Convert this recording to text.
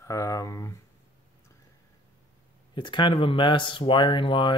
It's kind of a mess wiring wise.